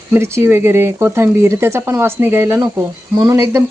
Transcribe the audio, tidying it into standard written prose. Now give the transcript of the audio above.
मिरची वगैरे, कोथिंबीर, त्याचा पण वास निघायला नको, म्हणून एकदम.